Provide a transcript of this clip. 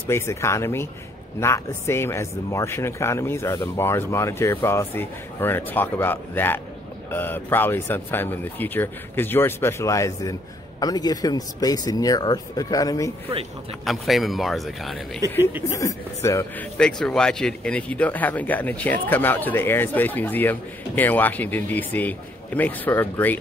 Space economy, not the same as the Martian economies or the Mars monetary policy. We're going to talk about that probably sometime in the future, because George specializes in, I'm going to give him space and near Earth economy. Great, I'll take that. I'm claiming Mars economy. So thanks for watching. And if you haven't gotten a chance, come out to the Air and Space Museum here in Washington, D.C. It makes for a great